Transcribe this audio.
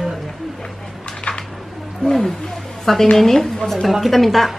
Satenya ini kita minta.